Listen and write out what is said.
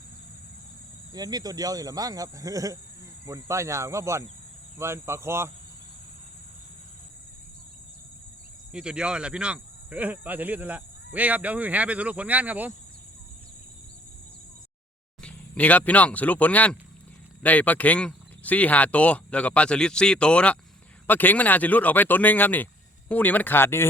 เนี่ยมีตัวเดียวนี่แหละมั้งครับ หมุนป้าหยางมาบ่อนวันปลาคอ นี่ตัวเดียวนี่แหละพี่น้อง ปลาสลิดนั่นแหละโอเคครับเดี๋ยวฮือแหไปสรุปผลงานครับผม นี่ครับพี่น้องสรุปผลงาน ได้ปลาเข็ง4-5ตัวแล้วก็ปลาสลิด4ตัวเนาะปลาเข็งมันอาจจะหลุดออกไปตัวหนึ่งครับนี่หูนี่มันขาดนี่